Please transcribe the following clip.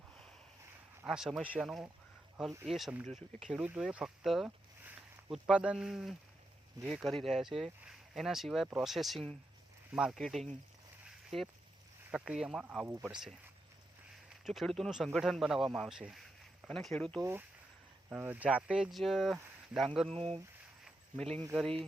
આ સમસ્યાનો હલ એ સમજુ છું કે ખેડૂતોએ ફક્ત ઉત્પાદન જે કરી રહ્યા છે એના સિવાય પ્રોસેસિંગ, માર્કેટિંગ એ પ્રક્રિયામાં આવવું પડશે. જો ખેડૂતોનું સંગઠન બનાવવામાં આવશે અને ખેડૂતો જાતે જ ડાંગરનું મિલિંગ કરી.